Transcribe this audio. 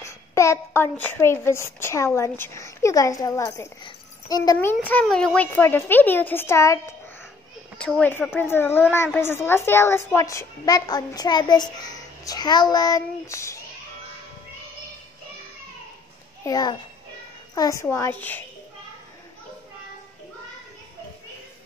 Bet on Travis Challenge. You guys will love it. In the meantime, we wait for the video to start. To wait for Princess Luna and Princess Celestia, let's watch Bet on Travis Challenge. Yeah, let's watch.